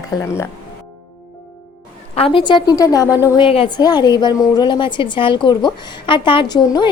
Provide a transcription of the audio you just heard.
দেখালাম না। আমের চাটনিটা নামানো হয়ে গেছে। আর এইবার মৌরলা মাছের ঝাল করব, আর তার জন্য।